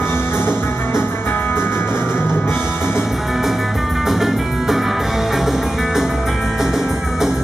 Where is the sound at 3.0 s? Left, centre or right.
Centre.